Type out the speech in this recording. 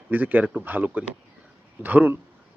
নিজেকে আর একটু ভালো করি। ধরুন।